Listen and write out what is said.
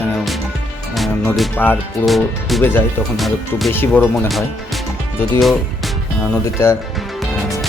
নদীর পাড় পুরো ডুবে যায় তখন আর একটু বেশি বড় মনে হয়। যদিও নদীটা।